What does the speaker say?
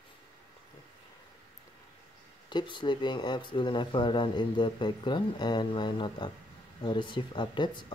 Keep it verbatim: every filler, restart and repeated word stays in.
Deep sleeping apps will never run in the background and may not up, receive updates.